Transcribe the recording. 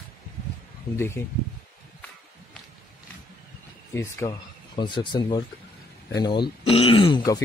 देखें इसका construction work and all काफ़ी।